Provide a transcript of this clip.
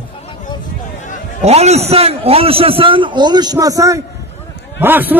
Olishsang olishasan, olishmasang.